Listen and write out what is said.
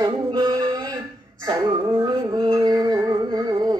சந்நிதியில்.